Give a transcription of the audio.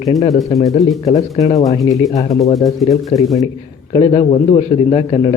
Trend ಆದ ಸಮಯದಲ್ಲಿ colours Kannada ವಾಹಿನಿಯಲ್ಲಿ ಆರಂಭವಾದ ಸೀರಿಯಲ್ ಕರಿಮಣಿ ಕಳೆದ ಒಂದು ವರ್ಷದಿಂದ ಕನ್ನಡ.